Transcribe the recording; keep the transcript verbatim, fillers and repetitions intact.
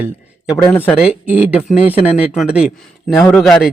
ఎప్పుడైనా సరే ఈ డెఫినేషన్ అనేటువంటిది నెహ్రూ గారి.